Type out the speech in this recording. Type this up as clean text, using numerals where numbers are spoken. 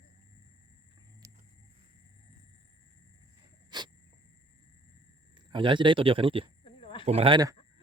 เอาย้ายสิได้ตัวเดียวแค่นี้ติ ผมมาท้ายนะ